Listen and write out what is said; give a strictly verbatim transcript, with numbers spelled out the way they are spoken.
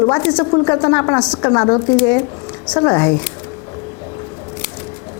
सुरुवातीचं फूल करताना आपण असं करणार आहोत की जे सरळ आहे.